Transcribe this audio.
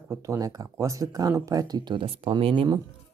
To nekako oslikano, pa eto i to da spomenemo.